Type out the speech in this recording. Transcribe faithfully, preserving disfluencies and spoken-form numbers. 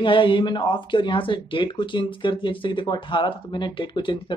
आया, यही मैंने ऑफ किया और यहाँ से डेट को चेंज कर दिया। जैसे कि देखो अठारह था तो मैंने डेट को चेंज कर।